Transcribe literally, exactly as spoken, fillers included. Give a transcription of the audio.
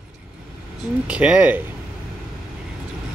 Okay.